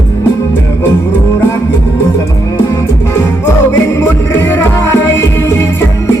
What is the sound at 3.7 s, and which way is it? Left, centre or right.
Music, left.